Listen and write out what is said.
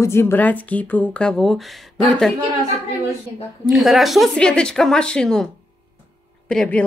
Будем брать кипы у кого. Ну, это хорошо, Светочка машину приобрела.